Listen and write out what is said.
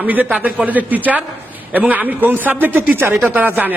আমি যে তাদের কলেজের টিচার এবং আমি কোন সাবজেক্টের টিচার এটা তারা জানে।